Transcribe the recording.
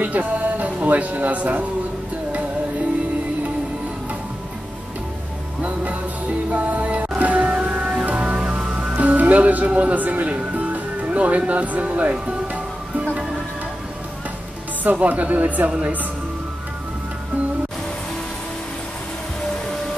Плечі назад. Не лежимо на землі. Ноги над землею. Собака дивиться вниз.